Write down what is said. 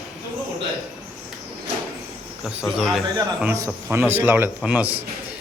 कसं सजवले, फणस फणस लावलेत, फणस.